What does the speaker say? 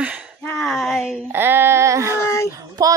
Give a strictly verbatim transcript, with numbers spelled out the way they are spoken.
Hi. Uh, Paul.